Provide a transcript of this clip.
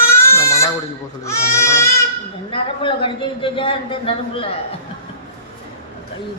மன்னார்குடிக்கு போக சொல்லியிருக்காங்களா? இந்த நரம்புல கடிச்சிக்கிட்டு தான், இந்த நரம்புல கை.